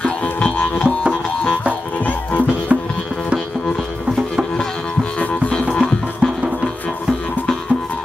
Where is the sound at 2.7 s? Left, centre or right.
Right.